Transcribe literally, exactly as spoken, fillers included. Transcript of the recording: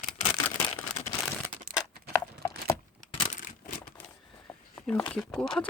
이렇게 있고.